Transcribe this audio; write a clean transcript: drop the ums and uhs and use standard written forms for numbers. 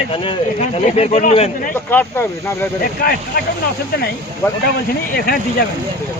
এখানে বের করে নেবেন। তো কাটতে হবে না বের। কাটুন, অসুবিধা নেই, ওটা বলছি না, এখানে দিয়ে যাবেন।